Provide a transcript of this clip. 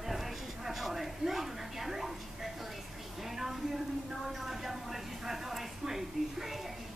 Del registratore. Noi non abbiamo un registratore Squeaky. E non dirmi noi non abbiamo un registratore Squeaky. Ma è.